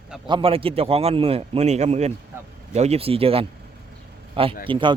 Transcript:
ทำภารกิจเจ้าของกันมื้อนี้กับมื้ออื่น ครับ เดี๋ยว24เจอกัน ไปกินข้าว